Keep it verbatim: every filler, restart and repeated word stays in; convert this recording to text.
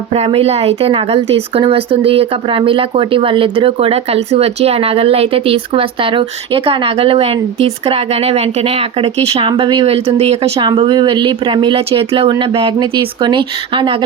ప్రమీల అయితే నగలు తీసుకుని వస్తుంది. ఇక ప్రమీల, కోటి వాళ్ళిద్దరూ కూడా కలిసి వచ్చి ఆ నగలు అయితే తీసుకువస్తారు. ఇక ఆ నగలు తీసుకురాగానే వెంటనే అక్కడికి శాంభవి వెళ్తుంది. ఇక శాంభవి వెళ్ళి ప్రమీల చేతిలో ఉన్న బ్యాగ్ని తీసుకొని ఆ నగలు.